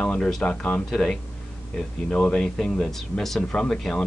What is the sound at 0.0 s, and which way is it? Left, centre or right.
Speech, centre.